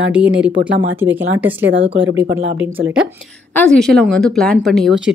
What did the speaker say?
DNA ரிப்போர்ட்லாம் மாற்றி வைக்கலாம், டெஸ்ட்டில் ஏதாவது குளறுபடி பண்ணலாம் அப்படின்னு சொல்லிட்டு ஆஸ் யூஷுவல் அவங்க வந்து பிளான் பண்ணி யோசிச்சுட்டு.